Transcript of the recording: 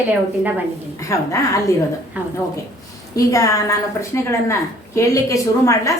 ಲೇಔಟಿಂದ ಬಂದಿದ್ದೀನಿ. ಹೌದಾ, ಅಲ್ಲಿರೋದು. ಹೌದು. ಓಕೆ, ಈಗ ನಾನು ಪ್ರಶ್ನೆಗಳನ್ನು ಕೇಳಲಿಕ್ಕೆ ಶುರು ಮಾಡಲಾ?